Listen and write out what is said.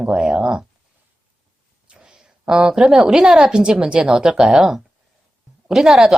거예요. 그러면 우리나라 빈집 문제는 어떨까요? 우리나라도